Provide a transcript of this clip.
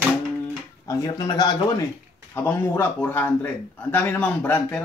Ang hirap nang nag-aagawan eh. Habang mura, 400. Ang dami namang brand, pero